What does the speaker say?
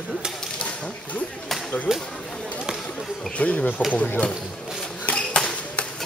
Hein? Tu joues? T'as joué? Je sais, j'ai même pas encore vu Jacques.